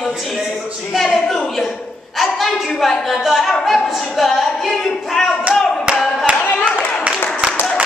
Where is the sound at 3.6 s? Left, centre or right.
Centre.